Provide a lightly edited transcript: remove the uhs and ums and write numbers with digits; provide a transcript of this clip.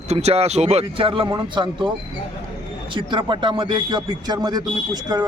तुमच्या सोबत. विचारलं म्हणून सांगतो, चित्रपटामध्ये किंवा पिक्चरमध्ये तुम्ही पुष्कळ.